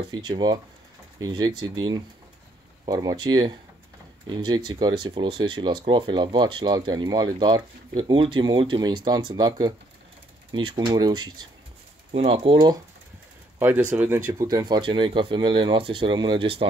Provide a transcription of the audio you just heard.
Fi ceva injecții din farmacie, injecții care se folosesc și la scroafe, la vaci, la alte animale, dar în ultimă instanță, dacă nici cum nu reușiți. Până acolo, haideți să vedem ce putem face noi ca femelele noastre să rămână gestante.